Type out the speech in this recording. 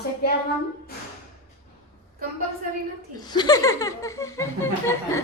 છે ક્યાં? કમ્પલસરી નથી.